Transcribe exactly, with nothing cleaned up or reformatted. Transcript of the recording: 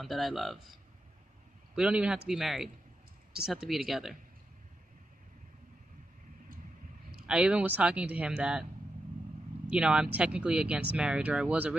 That I love. We don't even have to be married. Just have to be together. I even was talking to him that, you know, I'm technically against marriage, or I was originally.